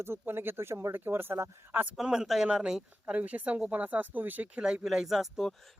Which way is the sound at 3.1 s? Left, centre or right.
Right.